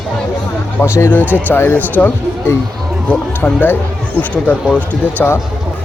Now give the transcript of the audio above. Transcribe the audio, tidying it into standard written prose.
পাশেই রয়েছে চায়ের স্টল। এই ঠান্ডায় উষ্ণতার পরশটিতে চা।